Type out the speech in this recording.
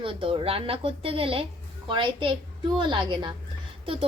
মতো রান্না করতে গেলে কড়াইতে একটুও লাগে না। তো।